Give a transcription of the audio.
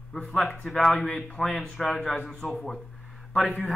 Reflect, evaluate, plan, strategize, and so forth. But if you